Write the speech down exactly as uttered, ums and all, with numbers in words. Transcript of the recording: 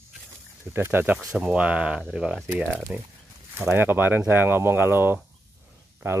Sudah cocok semua. Terima kasih ya. Ini makanya kemarin saya ngomong kalau kalau.